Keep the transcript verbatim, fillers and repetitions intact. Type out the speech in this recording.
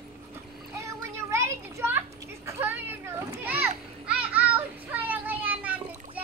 And then when you're ready to drop, just close your nose. No, I, I'll try to land on the